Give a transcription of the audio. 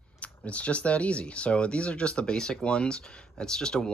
It's just that easy. So these are just the basic ones. It's just a